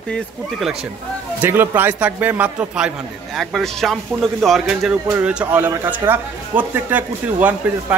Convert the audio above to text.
Piece kurti collection, যেগুলো price থাকবে মাত্র 500। একবারে সম্পূর্ণ কিন্তু অর্গানজার উপরে রয়েছে অল ওভার কাজ করা। প্রত্যেকটা কুর্তির ওয়ান পিসের।